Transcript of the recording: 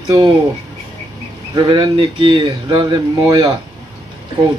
Tu Reverend Nicky Lalremmawia ko.